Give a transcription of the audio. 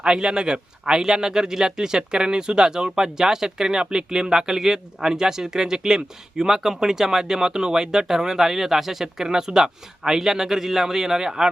अहिल्यानगर जिल्ह्यातील शेतकऱ्यांनी सुद्धा जवळपास ज्या शेतकऱ्यांनी आपले क्लेम दाखल केले आणि ज्या शेतकऱ्यांचे क्लेम विमा कंपनीच्या माध्यमातून वैध ठरवण्यात आलेले आहेत, अशा शेतकऱ्यांना सुद्धा अहिल्यानगर जिल्ह्यामध्ये येणारे 8